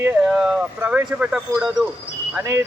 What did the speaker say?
ప్రవేశపెట్టకూడదు అనేది.